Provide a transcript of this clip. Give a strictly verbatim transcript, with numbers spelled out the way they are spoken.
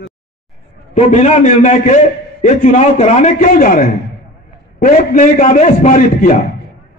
तो बिना निर्णय के ये चुनाव कराने क्यों जा रहे हैं? कोर्ट ने एक आदेश पारित किया।